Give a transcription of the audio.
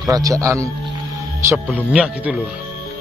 Kerajaan sebelumnya gitu lur.